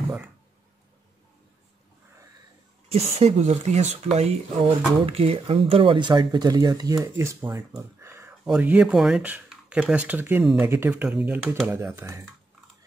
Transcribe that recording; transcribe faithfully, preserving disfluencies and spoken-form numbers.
पर। इससे गुजरती है सप्लाई और बोर्ड के अंदर वाली साइड पे चली जाती है इस पॉइंट पर, और ये पॉइंट कैपेसिटर के नेगेटिव टर्मिनल पे चला जाता है।